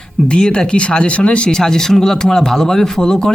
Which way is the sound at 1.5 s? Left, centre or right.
Centre.